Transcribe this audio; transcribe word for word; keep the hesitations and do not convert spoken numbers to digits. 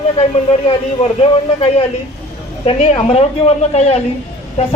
काही मंडळी आली, वर्धेवरनं काही आली, त्यांनी अमरावतीवरनं काही आली. त्या.